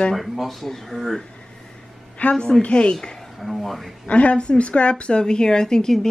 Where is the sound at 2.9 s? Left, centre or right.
Centre.